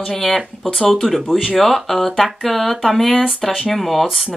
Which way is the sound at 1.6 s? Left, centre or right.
Centre.